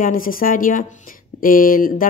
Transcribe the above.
Necesaria, dar.